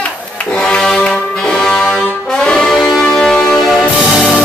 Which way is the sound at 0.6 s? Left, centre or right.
Centre.